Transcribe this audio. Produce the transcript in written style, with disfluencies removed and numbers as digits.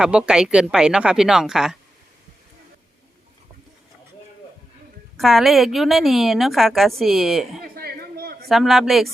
ค่ะบ่ไกลเกินไปเนาะค่ะพี่น้องค่ะ ค่ะเลขอยู่ในนี้เนาะค่ะก็สิ สำหรับเลข